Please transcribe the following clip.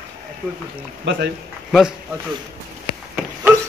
بس آيو. بس. اچو.